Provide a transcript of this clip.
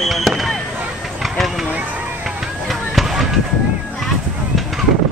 Evan.